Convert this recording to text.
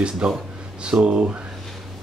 This dog. So.